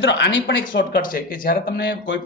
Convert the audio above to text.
મિત્રો, આની પણ એક શોર્ટકટ છે કે જ્યારે તમને કોઈ